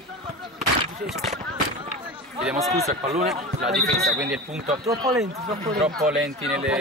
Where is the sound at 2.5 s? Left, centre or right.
Centre.